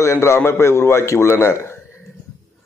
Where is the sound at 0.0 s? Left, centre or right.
Left.